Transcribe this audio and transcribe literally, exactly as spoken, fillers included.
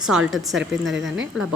Salt అది సరిపోయిందా లేదని అలా.